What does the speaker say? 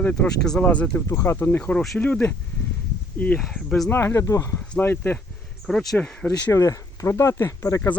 Трошки залазити в ту хату нехороші люди і без нагляду, знаєте, коротше, вирішили продати, переказати.